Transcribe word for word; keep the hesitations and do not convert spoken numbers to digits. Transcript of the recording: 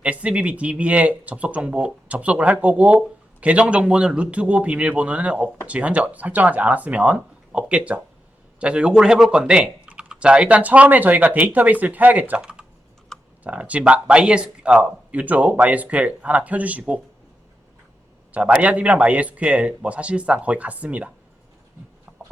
에스비비 디비에 접속 정보 접속을 할 거고 계정 정보는 root고 비밀번호는 없, 지금 현재 설정하지 않았으면 없겠죠. 자, 그래서 요거를 해볼 건데, 자, 일단 처음에 저희가 데이터베이스를 켜야겠죠. 자, 지금 마, MySQL, 어, 이쪽 MySQL 하나 켜주시고, 자, 마리아디비랑 MySQL 뭐 사실상 거의 같습니다.